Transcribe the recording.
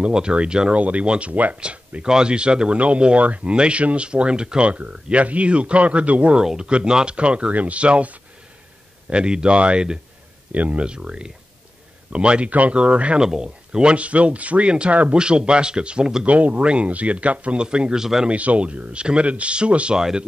Military general that he once wept because he said there were no more nations for him to conquer. Yet he who conquered the world could not conquer himself, and he died in misery. The mighty conqueror Hannibal, who once filled 3 entire bushel baskets full of the gold rings he had cut from the fingers of enemy soldiers, committed suicide at